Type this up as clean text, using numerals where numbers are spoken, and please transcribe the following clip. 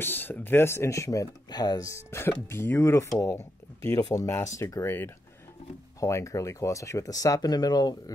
This instrument has beautiful, beautiful master grade Hawaiian curly koa, especially with the sap in the middle.